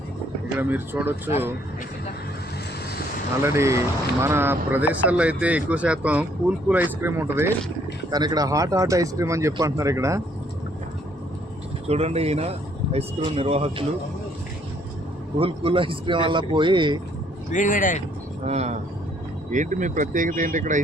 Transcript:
ఇక్కడ మీరు చూడొచ్చు, ఆల్రెడీ మన ప్రదేశాల్లో అయితే ఎక్కువ శాతం cool cool ice cream ఉంటుంది, కానీ ఇక్కడ hot hot ice cream అని చెప్పి అంటున్నారు. ఇక్కడ చూడండి, ఈయన ఐస్ క్రీమ్ నిర్వాహకులు. Cool cool ice cream వల్ల పోయి వేడి వేడి. ఏంటి మీ ప్రత్యేకత ఏంటి ఇక్కడ?